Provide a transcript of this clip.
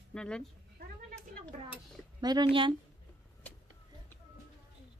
Nalan? Parang wala silang brush. Mayroon yan.